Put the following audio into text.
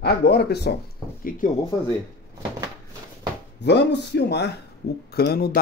Agora, pessoal, o que que eu vou fazer? Vamos filmar o cano da